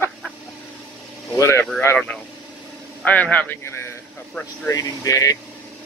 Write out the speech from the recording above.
Whatever, I don't know. I am having a frustrating day.